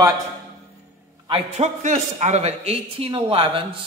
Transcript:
But I took this out of an 1811.